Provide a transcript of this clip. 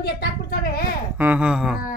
ಎತ್ತಾಕ್ಬಿಡ್ತವೆ. ಹಾಂ ಹಾಂ ಹಾಂ.